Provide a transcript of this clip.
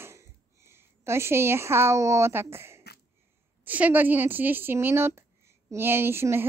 To się jechało tak 3 godziny 30 minut. Mieliśmy